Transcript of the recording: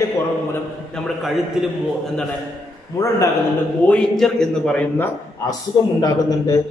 കുറവ് മൂലം നമ്മുടെ കഴുത്തിൽ എന്താണ് മുഴ ഉണ്ടാകുന്നുണ്ട്, ഗോയിറ്റർ എന്ന് പറയുന്ന അസുഖം ഉണ്ടാകുന്നുണ്ട്.